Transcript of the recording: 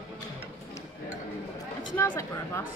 It smells like rooibos.